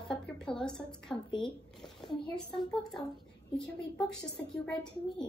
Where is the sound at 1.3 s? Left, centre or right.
Centre.